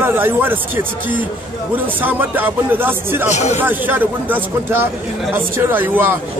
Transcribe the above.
Rayuwa da suke ciki wurin samar da abin da za su ci da abin da za su sha da wurin da za su kwanta a cikin rayuwa.